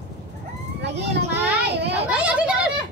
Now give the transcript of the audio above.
Lagi, lagi. Ayo, sini.